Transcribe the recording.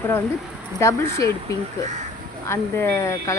அப்புறம் வந்து double shade pink அந்த கலர்.